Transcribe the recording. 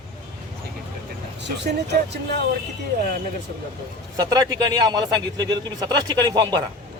शिवसेनेच्या चिन्हावर किती नगरसेवक लढतो? 17 ठिकाणी आम्हाला सांगितलं गेलं, तुम्ही 17च ठिकाणी फॉर्म भरा.